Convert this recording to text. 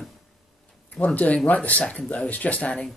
What I'm doing right this second though is just adding